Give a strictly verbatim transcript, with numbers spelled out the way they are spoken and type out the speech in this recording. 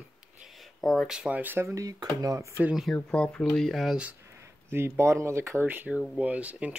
R X five seventy could not fit in here properly, as the bottom of the card here was inter.